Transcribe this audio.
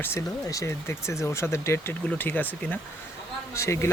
আসছিল, এসে দেখছে যে ঔষধের ডেট টেটগুলো ঠিক আছে কিনা। সেই।